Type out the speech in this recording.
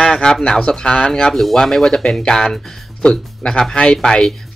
ครับหนาวสะท้านครับหรือว่าไม่ว่าจะเป็นการฝึกนะครับให้ไป